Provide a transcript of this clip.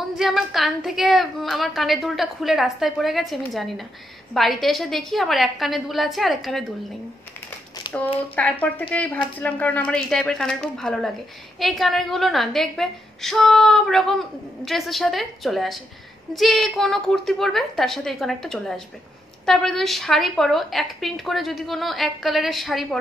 যে আমার কান থেকে আমার কানের দুলটা খুলে রাস্তায় পড়ে গেছে আমি জানি না। বাড়িতে এসে দেখি আমার এক কানে দুল আছে আর এক কানে দুল নেই। তো তারপর থেকেই ভাবছিলাম, কারণ আমার এই টাইপের কানের খুব ভালো লাগে। এই কানেরগুলো না দেখবে সব রকম ড্রেসের সাথে চলে আসে, যে কোনো কুর্তি পরবে তার সাথে এই কানেরটা চলে আসবে। তারপরে যদি শাড়ি পরো, এক প্রিন্ট করে যদি কোনো এক কালারের শাড়ি পরো।